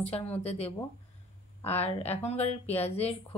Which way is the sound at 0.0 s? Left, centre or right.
Centre.